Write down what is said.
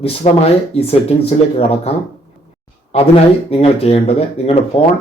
വിശദമായ ഈ സെറ്റിംഗ്സിലേക്ക് കടക്കാം. അതിനായി നിങ്ങൾ ചെയ്യേണ്ടത്, നിങ്ങളുടെ ഫോൺ